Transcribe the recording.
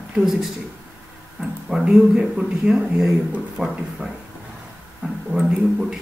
260. And what do you put here? Here you put 45. And what do you put